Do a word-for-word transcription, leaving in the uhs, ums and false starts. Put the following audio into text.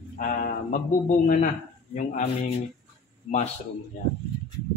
Uh, magbubunga na yung aming mushroom. Ayan.